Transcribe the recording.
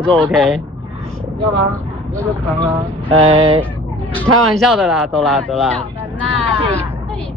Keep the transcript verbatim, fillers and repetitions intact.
说 OK。要吗？那就扛啦。呃，开玩笑的啦，走啦走啦。啦。